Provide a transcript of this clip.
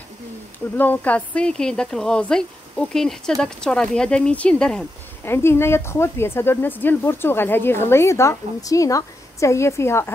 ال blanc cassé، كاين داك ال rosé، وكاين حتى داك الترابي. هذا 200 درهم. عندي هنايا 3 pièces، هادو البنات ديال البرتغال. هذه غليظة متينة حتى هي فيها.